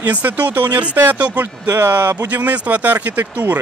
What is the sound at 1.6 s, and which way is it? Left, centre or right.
Speech, right.